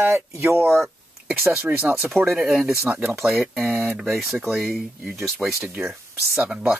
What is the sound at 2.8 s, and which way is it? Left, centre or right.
Speech, right.